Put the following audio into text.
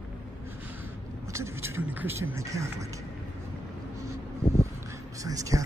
What's the difference between a Christian and a Catholic? Besides Catholic.